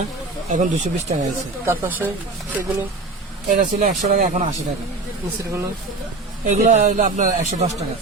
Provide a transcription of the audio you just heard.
এখন 220 টাকা আছে। তার পাশে এগুলো? এটা ছিল 100 টাকা, এখন 80 টাকা। নিচেরগুলো? এগুলো হলো আপনার 110 টাকা।